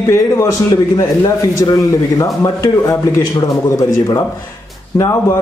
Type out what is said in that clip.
Paid വേർഷനിൽ ലഭിക്കുന്ന എല്ലാ ഫീച്ചറുകളും ലഭിക്കുന്ന മറ്റൊരു ആപ്ലിക്കേഷനൂടെ നമുക്കൊന്ന് പരിചയപ്പെടാം. Nav bar.